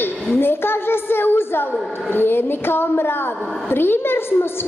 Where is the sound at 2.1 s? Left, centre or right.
Left.